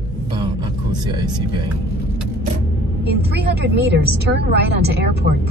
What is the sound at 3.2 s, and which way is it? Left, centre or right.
A woman's voice, right.